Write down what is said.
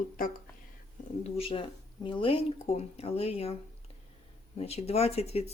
Тут так дуже міленько, але я, значить, 20%